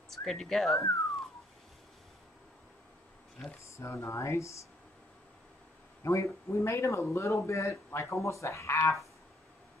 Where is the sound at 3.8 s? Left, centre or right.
Left.